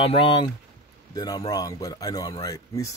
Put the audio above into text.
I'm wrong, then I'm wrong, but I know I'm right. Let me